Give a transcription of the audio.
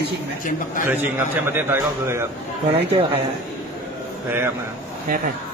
ชิงไหม เคยชิงครับแชมป์ประเทศไทยก็เคยครับ วันนั้นเจอใครฮะ แพ้ครับมา แพ้ใคร